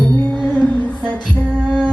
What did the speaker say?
ลืมสัจจา